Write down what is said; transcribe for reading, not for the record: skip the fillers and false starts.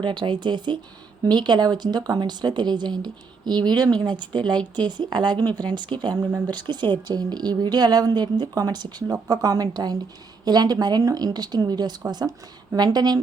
కూడా ట్రై చేసి మీకు ఎలా వచ్చిందో కామెంట్స్లో తెలియజేయండి. ఈ వీడియో మీకు నచ్చితే లైక్ చేసి అలాగే మీ ఫ్రెండ్స్కి, ఫ్యామిలీ మెంబర్స్కి షేర్ చేయండి. ఈ వీడియో ఎలా ఉంది ఏంటి కామెంట్ సెక్షన్లో ఒక్క కామెంట్ రాయండి. ఇలాంటి మరెన్నో ఇంట్రెస్టింగ్ వీడియోస్ కోసం వెంటనే.